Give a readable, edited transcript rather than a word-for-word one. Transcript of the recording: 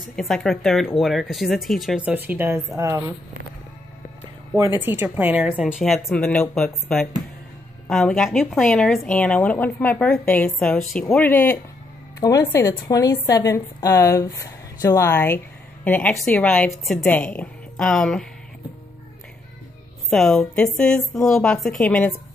It's like her third order because she's a teacher, so she does order the teacher planners, and she had some of the notebooks, but we got new planners, and I wanted one for my birthday, so she ordered it, I want to say the 27th of July, and it actually arrived today. So this is the little box that came in. It's